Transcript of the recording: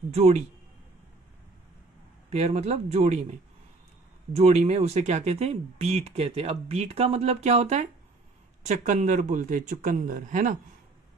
जोड़ी, पेयर मतलब जोड़ी में, जोड़ी में उसे क्या कहते हैं? बीट कहते हैं। अब बीट का मतलब क्या होता है? चकंदर बोलते हैं, चुकंदर, है ना।